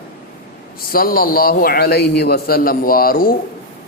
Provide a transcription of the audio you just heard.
సల్లల్లాహు అలైహి వసల్లం వారు.